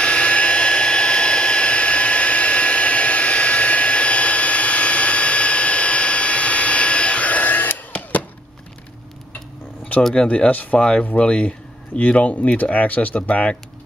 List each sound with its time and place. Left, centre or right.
0.0 s hair dryer: left
7.9 s a sound: left
10.1 s speech: left
10.8 s speech: left